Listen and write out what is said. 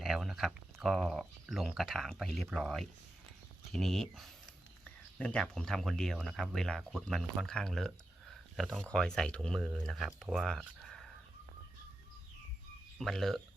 แล้วนะครับ ก็ลงกระถางไปเรียบร้อย ทีนี้ เนื่องจากผมทำคนเดียวนะครับ เวลาขุดมันค่อนข้างเลอะ เราต้องคอยใส่ถุงมือนะครับ เพราะว่า มันเลอะ